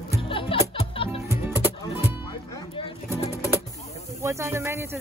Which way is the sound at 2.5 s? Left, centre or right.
Centre.